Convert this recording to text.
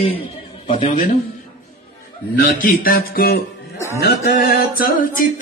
पत्याउँदैनौ? न किताबको न त चलचित्र।